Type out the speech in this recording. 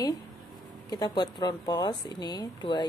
Kita buat front post ini dua.